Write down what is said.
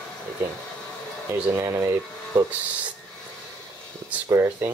I think. Here's an AnimeBooks square thing.